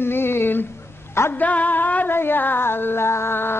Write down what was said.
أقدار يا الله.